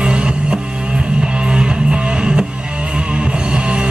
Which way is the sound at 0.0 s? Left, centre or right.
Right.